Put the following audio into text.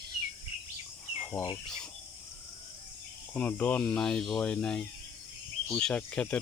Fox, কোনো ডর নাই, ভয় নাই। পুঁইশাক ক্ষেতের।